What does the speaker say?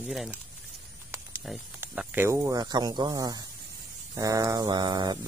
Dưới đây nè. Đấy, đặt kiểu không có mà.